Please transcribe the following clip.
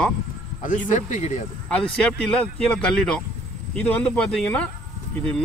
அது சேஃப்டி கிடையாது. அது சேஃப்டியில் கீழே தள்ளிடும். இது வந்து பார்த்தீங்கன்னா இது.